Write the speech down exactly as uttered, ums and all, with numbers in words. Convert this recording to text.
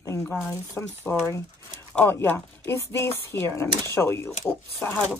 Thing, guys. I'm sorry. Oh yeah, it's this here. Let me show you. Oops, I have a